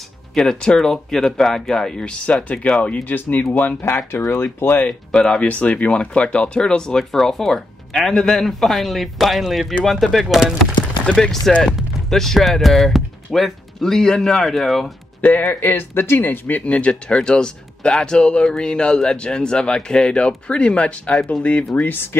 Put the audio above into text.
Get a turtle, get a bad guy. You're set to go. You just need one pack to really play. But obviously, if you want to collect all turtles, look for all four. And then finally, finally, if you want the big one, the big set, the Shredder with Leonardo. There is the Teenage Mutant Ninja Turtles Battle Arena Legends of Akedo. Pretty much, I believe, reskin.